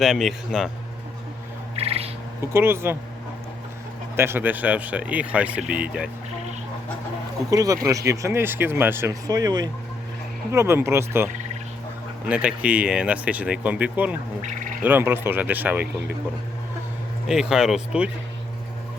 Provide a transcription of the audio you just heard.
Їх на кукурудзу, те, що дешевше, і хай собі їдять. Кукурудза, трошки пшенички, зменшимо соєвий. Зробимо просто не такий насичений комбікорм, зробимо просто вже дешевий комбікорм. І хай ростуть.